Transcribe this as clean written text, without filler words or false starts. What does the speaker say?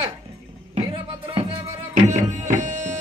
Veerabhadra ದೇವರ.